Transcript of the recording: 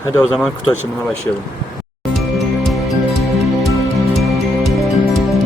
Hadi o zaman kutu açılımına başlayalım.